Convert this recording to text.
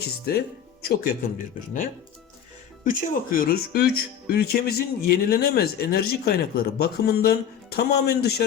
İkisi de çok yakın birbirine. 3'e bakıyoruz. 3. Ülkemizin yenilenemez enerji kaynakları bakımından tamamen dışarı.